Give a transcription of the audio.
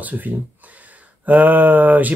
Ce film. J'ai